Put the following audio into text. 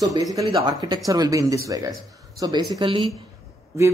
So basically the architecture will be in this way, guys. So basically we